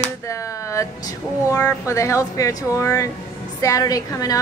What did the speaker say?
The tour for the health fair tour Saturday coming up.